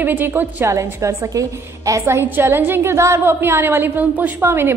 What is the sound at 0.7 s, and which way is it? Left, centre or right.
A woman's voice, right.